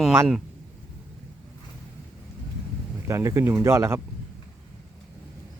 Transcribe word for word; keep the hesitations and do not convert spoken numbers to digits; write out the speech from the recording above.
มัน อาจารย์ได้ขึ้นอยู่บนยอดแล้วครับ